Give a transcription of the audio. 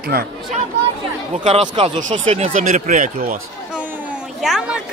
Лука, рассказывай, что сегодня за мероприятие у вас? Ярмарка.